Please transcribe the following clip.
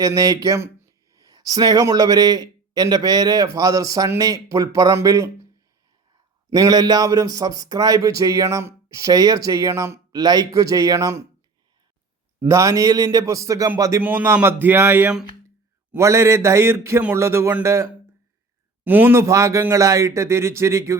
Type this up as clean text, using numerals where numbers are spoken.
എന്നേക്കും. സ്നേഹമുള്ളവരെ, എന്റെ പേര് ഫാദർ സണ്ണി പുൽപ്പറമ്പിൽ. നിങ്ങളെല്ലാവരും സബ്സ്ക്രൈബ് ചെയ്യണം, ഷെയർ ചെയ്യണം, ലൈക്ക് ചെയ്യണം. ദാനിയേലിന്റെ പുസ്തകം 13-ാം അധ്യായം വളരെ ദൈർഘ്യമുള്ളതുകൊണ്ട് മൂന്ന് ഭാഗങ്ങളായിട്ട് തിരിച്ചിരിക്കുക.